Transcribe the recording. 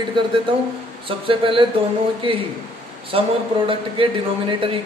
कर देता हूँ। सबसे पहले दोनों के ही सम और प्रोडक्ट के डिनोमिनेटर।